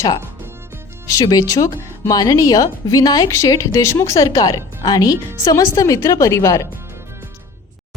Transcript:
शुभेच्छुक माननीय विनायक शेठ देशमुख सरकार आणि समस्त मित्र परिवार.